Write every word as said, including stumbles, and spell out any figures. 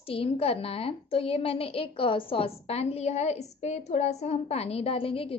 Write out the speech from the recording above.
Steam करना है। तो ये मैंने एक सॉस पैन लिया है, इस पर थोड़ा सा हम पानी डालेंगे।